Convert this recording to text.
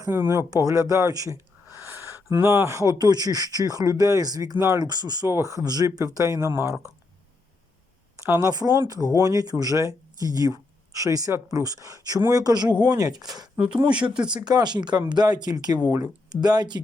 Поглядаючи на оточуючих людей з вікна люксусових джипів та іномарок. А на фронт гонять уже дідів 60+. Чому я кажу гонять? Ну, тому що ТЦКшникам дай тільки волю. Дай тільки.